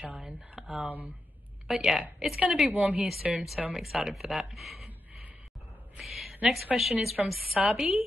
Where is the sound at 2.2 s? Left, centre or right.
Centre.